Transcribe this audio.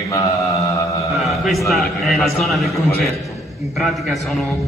Questa è la zona del concerto. In pratica sono